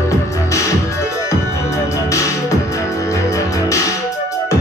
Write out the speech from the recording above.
(no speech)